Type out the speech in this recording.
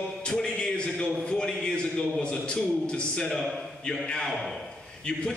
20 years ago, 40 years ago was a tool to set up your album. You put